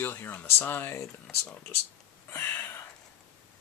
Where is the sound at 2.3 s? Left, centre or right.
Left.